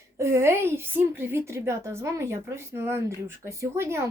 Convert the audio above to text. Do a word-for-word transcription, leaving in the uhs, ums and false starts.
Ей, всім привіт, ребята! З вами я, професіонал Андрюшка. Сьогодні я вам